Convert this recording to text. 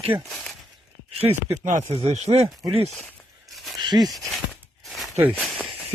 6:15 зайшли в ліс, 6, тобто.